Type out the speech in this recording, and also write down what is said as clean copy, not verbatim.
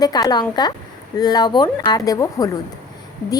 লঙ্কা, লবণ আর দেব হলুদ। দিয়ে।